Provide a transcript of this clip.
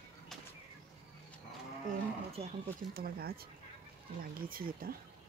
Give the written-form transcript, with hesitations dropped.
এরকম হয়েছে এখন পর্যন্ত আমার গাছ লাগিয়েছি যেটা।